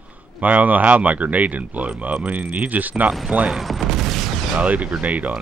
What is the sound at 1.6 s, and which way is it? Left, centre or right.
Speech, right.